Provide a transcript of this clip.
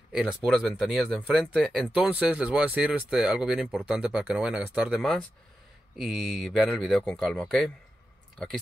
En las puras ventanillas de enfrente. Entonces les voy a decir algo bien importante para que no vayan a gastar de más y vean el video con calma, ¿ok? Aquí.